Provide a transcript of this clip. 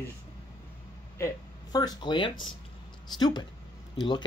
At first glance, stupid. You look